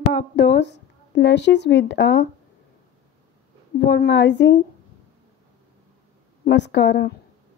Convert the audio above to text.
Pop those lashes with a volumizing mascara.